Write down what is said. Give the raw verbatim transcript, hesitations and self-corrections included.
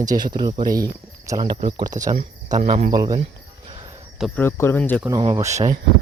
যে শত্রুর উপরে এই চালানটা প্রয়োগ করতে চান তার নাম বলবেন। তো প্রয়োগ করবেন যে কোনো অমাবস্যায়।